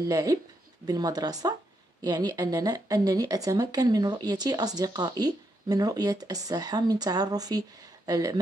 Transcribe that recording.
اللعب بالمدرسة يعني أنني أتمكن من رؤية أصدقائي، من رؤية الساحة، من تعرف.